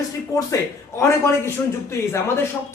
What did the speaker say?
কোর্সে অনেক অনেক স্টুডেন্ট যুক্ত হয়ে গেছে। আমাদের সব।